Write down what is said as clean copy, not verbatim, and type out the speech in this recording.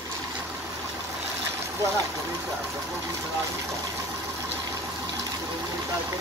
Bueno, hai que deixar, tampouco non será algo.